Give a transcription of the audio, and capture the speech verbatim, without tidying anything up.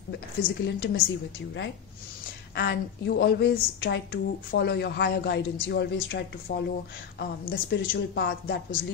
physical intimacy with you, right? And you always try to follow your higher guidance. You always try to follow um, the spiritual path that was leading.